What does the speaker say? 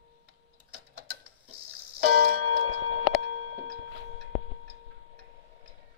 (no speech)